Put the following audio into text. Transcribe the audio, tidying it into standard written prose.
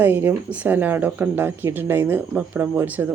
തൈരും സലാഡൊക്കെ ഉണ്ടാക്കിയിട്ടുണ്ടായിരുന്നു, പപ്പടം പൊരിച്ചതും.